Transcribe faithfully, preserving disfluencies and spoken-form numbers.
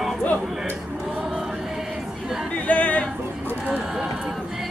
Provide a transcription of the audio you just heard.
Lilei.